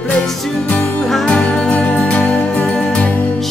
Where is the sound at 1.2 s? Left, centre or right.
Centre.